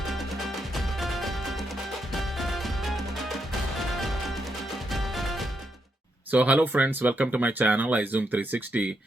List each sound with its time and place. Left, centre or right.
0.0 s music: centre
4.9 s music: centre
6.3 s speech: right